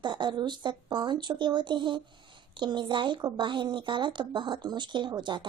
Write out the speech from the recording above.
अरूज तक पहुंच चुके होते हैं कि मिसाइल को बाहर निकालना तो बहुत मुश्किल हो जाता।